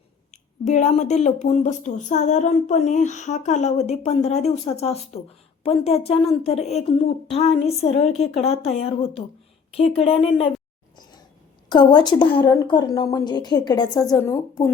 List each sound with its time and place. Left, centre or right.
0.3 s a woman's voice: left
10.9 s a sound: centre
11.7 s speech: centre